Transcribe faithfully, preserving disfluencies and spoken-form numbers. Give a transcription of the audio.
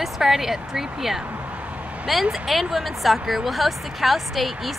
This Friday at three P M Men's and women's soccer will host the Cal State East